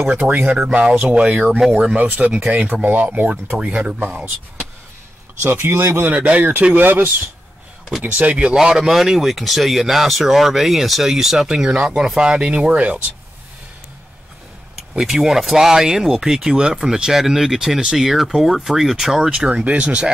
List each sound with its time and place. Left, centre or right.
0.1 s speech: right
1.1 s speech: centre
2.0 s speech: right
3.5 s speech: right
5.4 s speech: right
6.1 s speech: right
6.7 s speech: right
8.0 s speech: right
8.5 s speech: centre; by 13.0 s right
15.0 s speech: centre